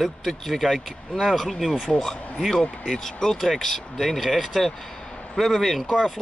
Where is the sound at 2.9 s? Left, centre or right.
Centre.